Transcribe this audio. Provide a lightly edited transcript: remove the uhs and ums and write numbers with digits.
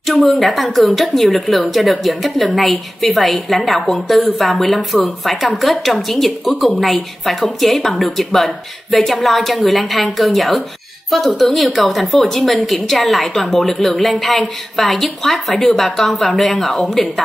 Trung ương đã tăng cường rất nhiều lực lượng cho đợt giãn cách lần này, vì vậy lãnh đạo quận 4 và 15 phường phải cam kết trong chiến dịch cuối cùng này phải khống chế bằng được dịch bệnh. Về chăm lo cho người lang thang cơ nhở, Phó Thủ tướng yêu cầu Thành phố Hồ Chí Minh kiểm tra lại toàn bộ lực lượng lang thang và dứt khoát phải đưa bà con vào nơi ăn ở ổn định tạm.